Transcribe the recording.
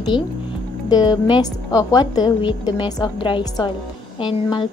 The mass of water with the mass of dry soil and.